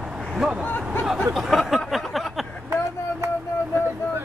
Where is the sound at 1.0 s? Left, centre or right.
Centre.